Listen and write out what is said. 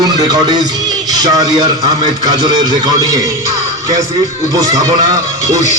Recordist Shahriar Ahmed কাজলের recording এ cassette উপস্থাপনা ও।